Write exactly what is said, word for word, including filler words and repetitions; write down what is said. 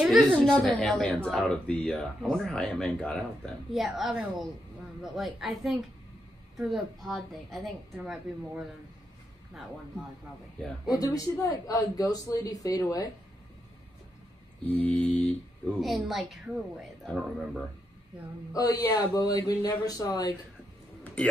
It Maybe there's another is interesting that Ant-Man's another pod. out of the. Uh, I wonder how Ant-Man got out then. Yeah, I mean, well, um, but like, I think for the pod thing, I think there might be more than that one pod, probably. Yeah. Well, did we see that uh, ghost lady fade away? E- ooh. In like her way, though. I don't remember. Yeah. Oh yeah, but like we never saw like.